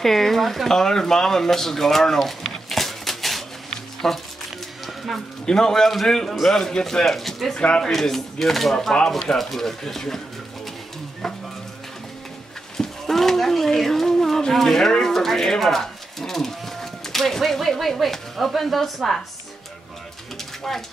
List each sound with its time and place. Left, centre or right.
0.0 s speech: centre
3.7 s music: centre
5.4 s speech: centre
7.5 s speech: left
7.8 s speech: centre
11.2 s a sound: centre
12.7 s a sound: centre
14.5 s speech: centre